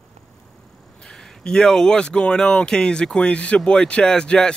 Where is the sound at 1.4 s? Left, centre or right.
Centre.